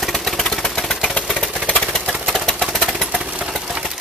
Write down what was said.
(no speech)